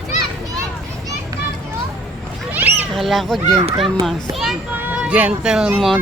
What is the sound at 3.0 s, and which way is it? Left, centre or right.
A child's voice, centre.